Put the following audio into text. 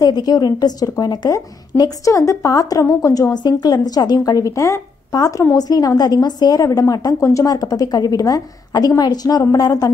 செய்யறதுக்கே ஒரு இன்ட்ரெஸ்ட் இருக்கும் எனக்கு. நெக்ஸ்ட்டு வந்து பாத்திரமும் கொஞ்சம் சிங்கில் இருந்துச்சு, அதையும் கழுவிட்டேன். பாத்திரம் மோஸ்ட்லி நான் வந்து அதிகமாக சேர விட மாட்டேன், கொஞ்சமாக இருக்கப்பவே கழுவிடுவேன். அதிகமாகிடுச்சுன்னா ரொம்ப நேரம் தண்ணி.